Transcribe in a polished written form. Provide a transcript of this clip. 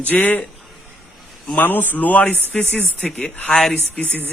যে মানুষ lower species থেকে হায়ার স্পিসিসে।